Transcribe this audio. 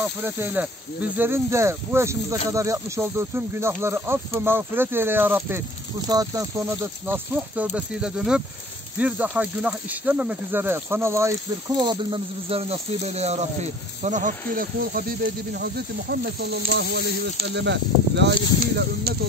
Mağfiret eyle. Bizlerin de bu yaşımıza kadar yapmış olduğu tüm günahları aff ve mağfiret eyle ya Rabbi. Bu saatten sonra da nasuh tövbesiyle dönüp bir daha günah işlememek üzere sana layık bir kul olabilmemizi bizlere nasip eyle ya Rabbi. Sana hakkıyla kul Habibi Edibin Hazreti Muhammed sallallahu aleyhi ve selleme layıkıyla ümmet.